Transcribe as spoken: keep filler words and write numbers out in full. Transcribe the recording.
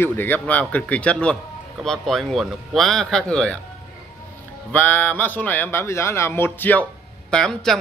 Để ghép loa cực kỳ chất luôn. Các bác coi nguồn nó quá khác người ạ. Và mã số này em bán với giá là một triệu tám trăm.